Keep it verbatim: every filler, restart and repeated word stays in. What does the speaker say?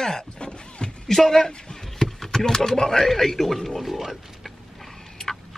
You saw that? You know what I'm talking about? Hey, how you doing?